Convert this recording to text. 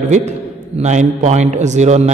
With 9.09.